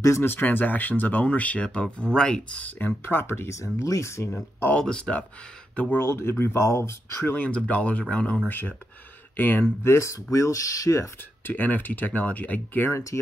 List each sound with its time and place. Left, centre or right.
0.2 s speech: left; by 2.7 s centre
2.9 s speech: left
4.6 s speech: centre
5.9 s speech: left
7.2 s speech: left
8.5 s speech: left
9.8 s speech: left
11.4 s speech: left
12.9 s speech: left